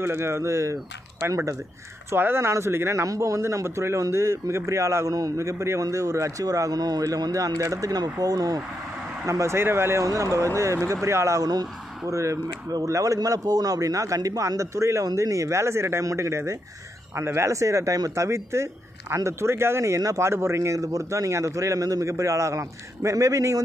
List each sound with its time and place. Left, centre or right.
0.0 s speech: right
2.0 s speech: right
9.2 s speech: right
10.0 s speech: right